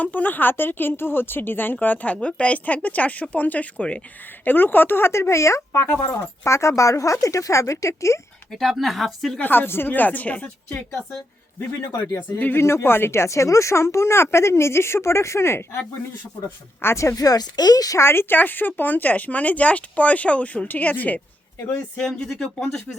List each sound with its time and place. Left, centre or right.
0.0 s a woman's voice: left
4.3 s a woman's voice: left
8.4 s speech: centre
9.4 s speech: left
11.9 s a woman's voice: left
16.8 s a woman's voice: left
17.2 s speech: left
17.9 s speech: left
21.9 s speech: centre